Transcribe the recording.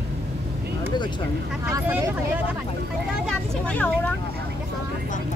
呢個場。係。